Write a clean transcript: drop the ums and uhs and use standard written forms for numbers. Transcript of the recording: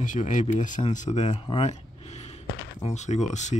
There's your ABS sensor there, all right? Also, you got a C.